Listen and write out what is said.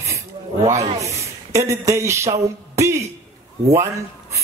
Wife. And they shall be one.